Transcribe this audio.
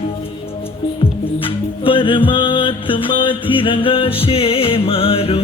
પરમાત્માથી રંગાશે મારું.